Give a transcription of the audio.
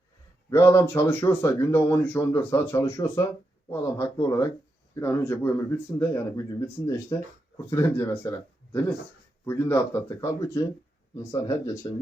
Bir adam çalışıyorsa, günde 13-14 saat çalışıyorsa o adam haklı olarak bir an önce bu ömür bitsin de, yani bugün bitsin de işte kurtulayım diye mesela. Değil mi? Bugün de atlattık. Halbuki insan her geçen